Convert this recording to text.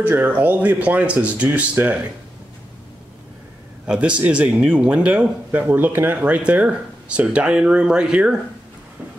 Refrigerator, all of the appliances do stay. This is a new window that we're looking at right there. So dining room right here.